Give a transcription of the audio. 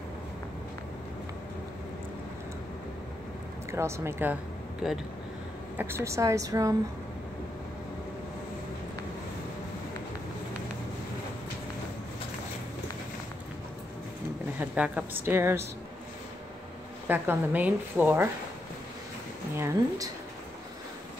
Could also make a good exercise room. I'm going to head back upstairs, back on the main floor, and